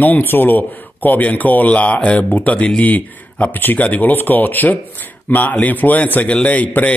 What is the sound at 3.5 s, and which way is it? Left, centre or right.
Mantra, left.